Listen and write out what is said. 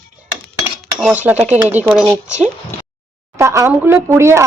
মশলাটাকে রেডি করে নিচ্ছি। তা আমগুলো পুড়িয়ে।